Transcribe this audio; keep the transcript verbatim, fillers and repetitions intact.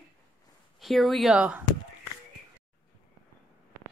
Here we go.